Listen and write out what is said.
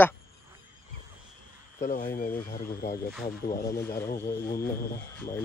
चलो भाई मैं भी घर घुरा गया था, अब दोबारा मैं जा रहा हूँ घूमने, थोड़ा माइंड।